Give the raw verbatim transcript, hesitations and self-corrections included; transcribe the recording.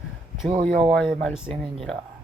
주 여호와의 말씀이니라.